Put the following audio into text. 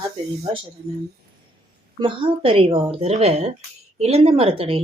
பெரியவா சரணம். மகா பெரியவா ஒரு தடவை இழந்த மரத்தடியில்.